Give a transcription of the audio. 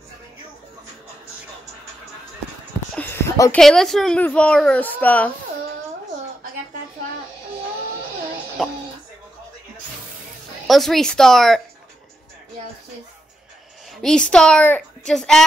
Okay, let's remove all our stuff. Oh, I got that. Let's restart. Yeah, let's just restart. Just add.